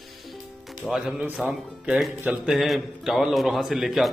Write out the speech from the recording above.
तो आज हम लोग शाम को कहे कि चलते हैं टॉवल और वहाँ से लेके आते।